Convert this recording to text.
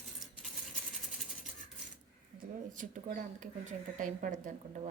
ఇదిగో ఈ చుట్టు కూడా అందుకే కొంచెం ఇంకా టైం పడుద్ది అనుకుంటా.